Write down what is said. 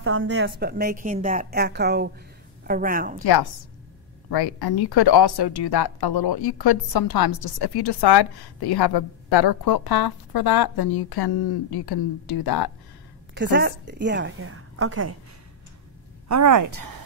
On this, but making that echo around. Yes, right. And you could also do that a little. You could sometimes just, if you decide that you have a better quilt path for that, then you can do that. Because that, yeah. Okay. All right.